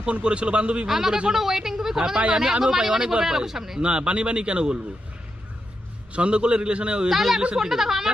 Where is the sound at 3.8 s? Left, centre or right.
Right.